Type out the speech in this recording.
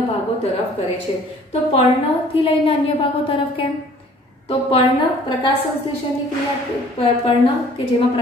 ભાગો તરફ કરે છે. તો પર્ણથી લઈને અન્ય ભાગો તરફ કેમ? તો પર્ણ પ્રકાશ સંશ્લેષણની ક્રિયા, પર્ણ કે જેમાં